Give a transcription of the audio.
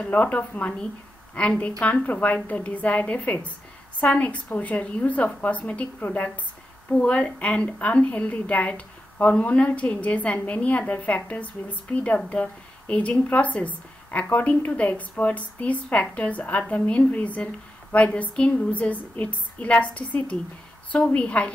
A lot of money and they can't provide the desired effects. Sun exposure, use of cosmetic products, poor and unhealthy diet, hormonal changes and many other factors will speed up the aging process. According to the experts, these factors are the main reason why the skin loses its elasticity. So we highly